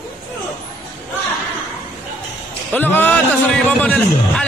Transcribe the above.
Wala ka, tas rebound pa nila.